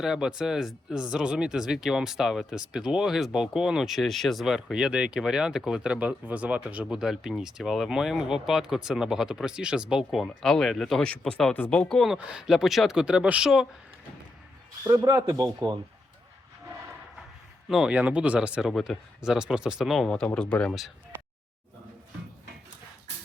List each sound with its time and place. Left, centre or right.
0.0 s speech: centre
6.9 s speech: centre
11.0 s speech: centre
12.1 s speech: centre
14.8 s speech: right
17.7 s speech: centre
17.9 s speech: centre
18.7 s speech: centre
19.2 s speech: centre
19.9 s speech: centre